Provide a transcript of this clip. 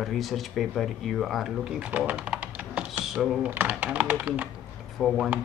Research paper you are looking for. So I am looking for one.